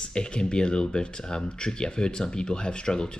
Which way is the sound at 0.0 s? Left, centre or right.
Left.